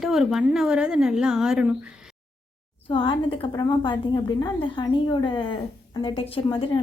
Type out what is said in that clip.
ஒரு 1 ஹவராவது நல்லா ஆறணும். ஸோ ஆறுனதுக்கப்புறமா பார்த்திங்க அப்படின்னா அந்த ஹனியோட அந்த டெக்ஸ்சர் மாதிரி.